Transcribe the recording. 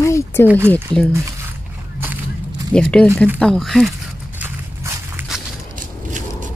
ไม่เจอเห็ดเลย เดี๋ยวเดินกันต่อค่ะ